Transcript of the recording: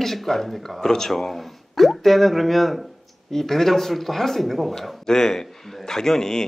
생기실 거 아닙니까? 그렇죠. 그때는 그러면 이 백내장 수술도 할 수 있는 건가요? 네, 당연히.